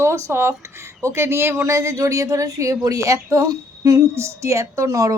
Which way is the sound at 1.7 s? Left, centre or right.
Right.